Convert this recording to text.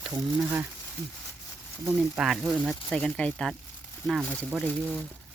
ถุงนะคะ บ่แม่นปาด เขาเอิ้นว่าใส่กรรไกรตัด น้ำก็สิบ่ได้อยู่